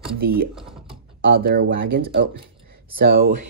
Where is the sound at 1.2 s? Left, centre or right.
Right.